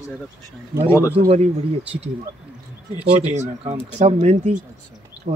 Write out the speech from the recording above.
हमारी उर्दू वाली बड़ी अच्छी टीम है, बहुत अच्छी टीम है, काम सब मेहनती।